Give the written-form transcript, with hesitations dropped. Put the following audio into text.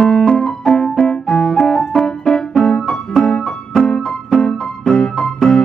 (no speech)